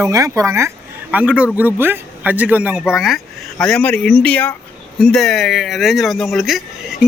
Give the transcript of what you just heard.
அவங்க போகிறாங்க. அங்கிட்டு ஒரு குரூப்பு ஹஜ்ஜுக்கு வந்தவங்க போகிறாங்க. அதே மாதிரி இந்தியா இந்த ரேஞ்சில் வந்தவங்களுக்கு.